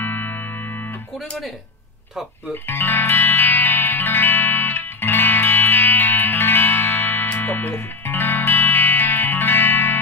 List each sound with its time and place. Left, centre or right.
0.0 s music: left
2.5 s speech: left
3.1 s music: left